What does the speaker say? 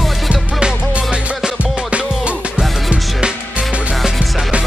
To the floor, roar like Reservoir Dogs. Revolution will not be televised.